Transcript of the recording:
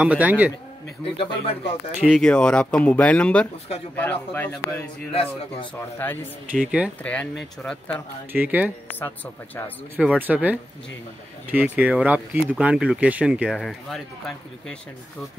हम बताएंगे? Double bed का होता है। ठीक है, और आपका मोबाइल नंबर? उसका जो मोबाइल नंबर है 0348। ठीक है। 9374। ठीक है। 750। इस पे व्हाट्सएप है? जी। ठीक है, और आपकी दुकान की लोकेशन क्या है? हमारी दुकान की लोकेशन टोपी।